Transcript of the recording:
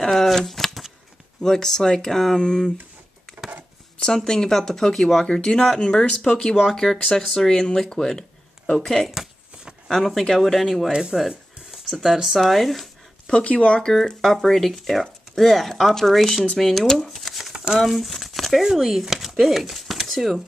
Looks like, something about the Pokewalker. Do not immerse Pokewalker accessory in liquid. Okay. I don't think I would anyway, but set that aside. Pokewalker operations manual. Fairly big, too.